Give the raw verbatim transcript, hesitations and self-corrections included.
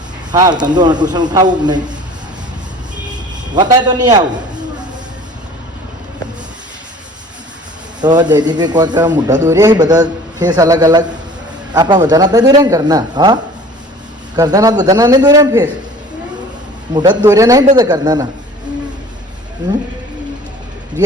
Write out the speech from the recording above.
હા, ધંધો ટ્યુશન ઉઠાવવું જ નહીં, વતાય તો નહીં આવું. તો જયદીપે કોઈક મોઢા દોર્યા છે બધા ફેસ અલગ અલગ. આપણા બધાના તો દોર્યા ને ઘરના? હા, ઘરના બધાના નહીં દોર્યા ને ફેસ? મોઢા જ દોર્યા નહીં બધા ઘરના? હમ.